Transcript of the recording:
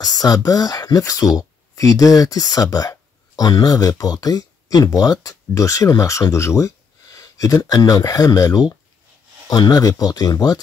الصباح نفسه، في ذات الصباح. On avait porté une boîte de chez le marchand de jouets. إذن أنهم حملوا، on avait porté une boîte.